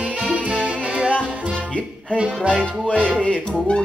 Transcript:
ยคิดให้ใครช่วยคุณ